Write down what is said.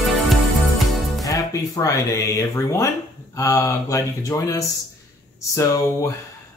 Happy Friday, everyone. Glad you could join us. So,